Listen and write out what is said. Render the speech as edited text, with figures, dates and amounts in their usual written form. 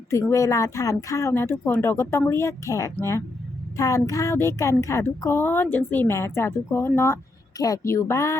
ถึงเวลาทานข้าวนะทุกคนเราก็ต้องเรียกแขกนะ ทานข้าวด้วยกันค่ะทุกคนจังสี่แหมจ้าทุกคนเนาะแขกอยู่บ้าน